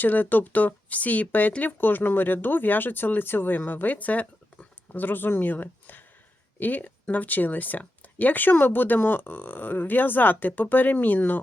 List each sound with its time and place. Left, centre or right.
0.0 s speech: left